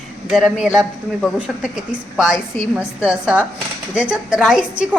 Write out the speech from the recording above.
जरा मी याला, तुम्ही बघू शकता किती स्पायसी मस्त असा, ज्याच्यात राईसची.